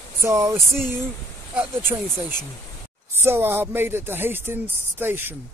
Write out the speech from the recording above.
So I will see you at the train station. So I have made it to Hastings Station.